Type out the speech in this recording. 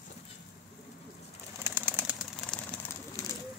(no speech)